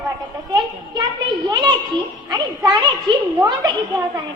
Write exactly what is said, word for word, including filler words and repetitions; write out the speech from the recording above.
वाटत असेल की आपल्या येण्याची आणि जाण्याची नोंद इतिहासाने.